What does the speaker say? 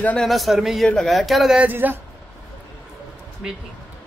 जीजा ने है ना सर में ये लगाया, क्या लगाया जीजा? मेथी।